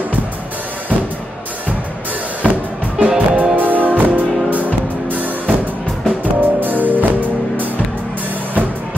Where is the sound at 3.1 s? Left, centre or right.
Right.